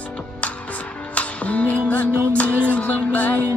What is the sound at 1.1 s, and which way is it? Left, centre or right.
Music, left.